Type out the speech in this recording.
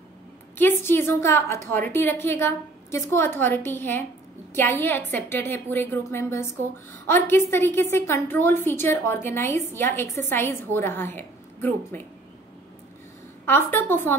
किस चीजों का अथॉरिटी रखेगा, किसको अथॉरिटी है, क्या ये एक्सेप्टेड है पूरे ग्रुप मेंबर्स को, और किस तरीके से control feature organise या एक्सरसाइज हो रहा है ग्रुप में। After performing